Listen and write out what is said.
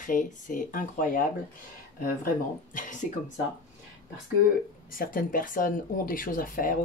C'est incroyable, vraiment, c'est comme ça. Parce que certaines personnes ont des choses à faire.